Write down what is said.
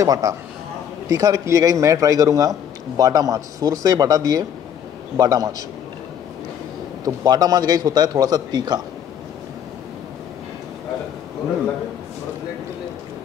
बाटा तीखा के लिए गाइस मैं ट्राई करूँगा बाटा माछ, सुर से बाटा दिए बाटा माछ। तो बाटा माछ गाइस होता है थोड़ा सा तीखा।